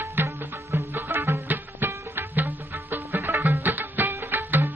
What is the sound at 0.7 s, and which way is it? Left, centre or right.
Music, right.